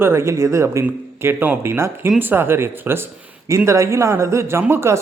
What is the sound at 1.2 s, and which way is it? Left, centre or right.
A man's voice, right.